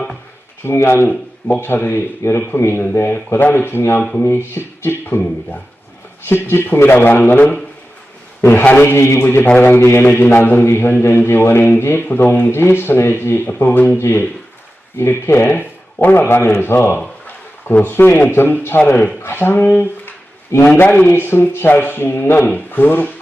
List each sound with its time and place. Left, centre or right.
0.6 s speech: left
6.2 s a man's voice: left
20.8 s a man's voice: left
21.1 s speech: left